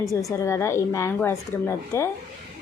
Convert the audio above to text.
చూసారు కదా, ఈ mango ice cream అయితే.